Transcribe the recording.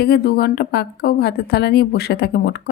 থেকে 2 ঘন্টা পাক্কাও ভাতের থালা নিয়ে বসে থাকে মোট।